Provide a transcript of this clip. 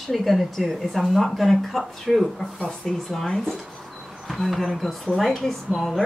Actually going to do is I'm not going to cut through across these lines. I'm going to go slightly smaller.